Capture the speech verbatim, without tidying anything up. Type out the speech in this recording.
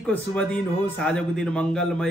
को शुभ दिन होस्, आजको दिन मंगलमय।